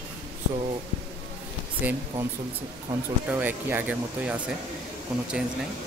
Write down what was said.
So same কনসোলটাও একই আগের মতোই আছে, কোনো চেঞ্জ নাই।